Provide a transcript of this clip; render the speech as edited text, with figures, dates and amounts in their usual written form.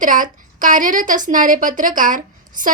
क्षेत्रात कार्यरत असणारे पत्रकार.